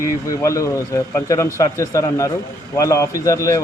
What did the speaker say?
వాళ్ళు పంచడం స్టార్ట్ చేస్తారన్నారు. వాళ్ళ ఆఫీసర్లే.